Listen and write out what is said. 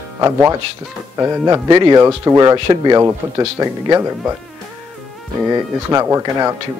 I've watched enough videos to where I should be able to put this thing together, but it's not working out too